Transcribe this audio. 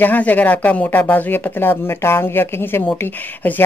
जहाँ से अगर आपका मोटा बाजू या पतला टांग या कहीं से मोटी।